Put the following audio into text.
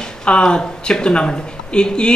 చెప్తున్నామండి. ఈ